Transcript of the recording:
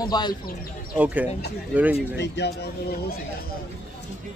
Mobile phone. Okay, very.